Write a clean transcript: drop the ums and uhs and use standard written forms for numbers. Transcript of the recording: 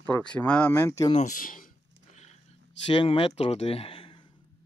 Aproximadamente unos 100 metros de.